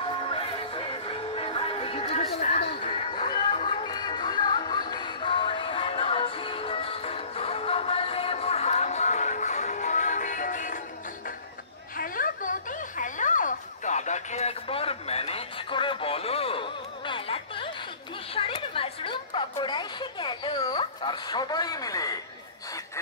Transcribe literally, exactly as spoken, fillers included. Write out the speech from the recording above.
Hello বৌদি, hello. দাদাকে একবার ম্যানেজ করে বলো, মেলাতে সিদ্ধেশ্বরের মাশরুম পকোড়া এসে গেল। আর সবাই মিলে।